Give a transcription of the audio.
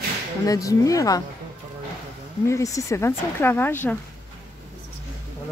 On a du myrrhe. Myrrhe ici, c'est 25 lavages.